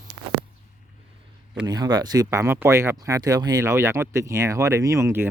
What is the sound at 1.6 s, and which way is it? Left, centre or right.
Speech, centre.